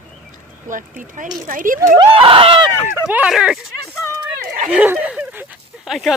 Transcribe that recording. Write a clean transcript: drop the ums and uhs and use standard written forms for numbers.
Lefty, tighty, righty. Water! I got